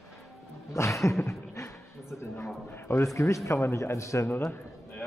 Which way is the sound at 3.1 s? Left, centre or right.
Left.